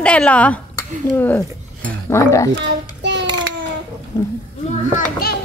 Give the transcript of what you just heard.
Đây là.